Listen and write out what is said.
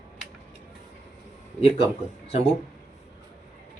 एक काम कर शंभू.